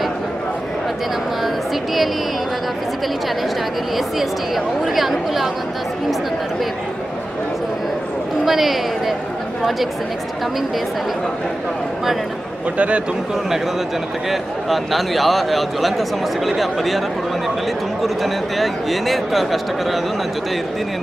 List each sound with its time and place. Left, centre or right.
4.8 s a man's voice: centre
8.5 s a man's voice: centre
12.7 s a man's voice: right
14.3 s a man's voice: centre
18.0 s a man's voice: centre